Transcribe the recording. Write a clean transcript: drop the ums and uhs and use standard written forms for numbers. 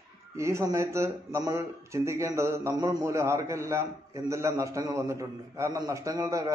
ഈ സമയത്ത് നമ്മൾ ചിന്തിക്കേണ്ടത് നമ്മൾ മൂലം ആർക്കെല്ലാം എന്തെല്ലാം നഷ്ടങ്ങൾ വന്നിട്ടുണ്ട്. കാരണം നഷ്ടങ്ങളുടെ